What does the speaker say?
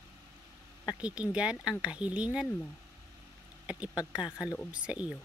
Pakikinggan ang kahilingan mo at ipagkakaloob sa iyo.